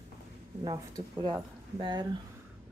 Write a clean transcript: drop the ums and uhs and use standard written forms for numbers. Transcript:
Enough to put up bed.